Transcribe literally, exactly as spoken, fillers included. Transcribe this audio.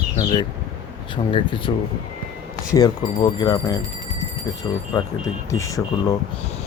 আপনাদের সঙ্গে কিছু শেয়ার করব গ্রামের কিছু প্রাকৃতিক দৃশ্যগুলো।